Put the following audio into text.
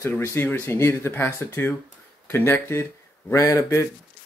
To the receivers he needed to pass it to, connected, ran a bit.